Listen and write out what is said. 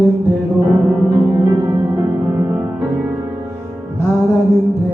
대로 말하는.